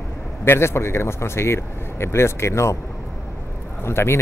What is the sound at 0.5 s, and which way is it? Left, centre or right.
Speech, left.